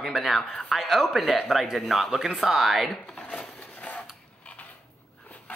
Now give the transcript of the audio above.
But now, I opened it, but I did not look inside.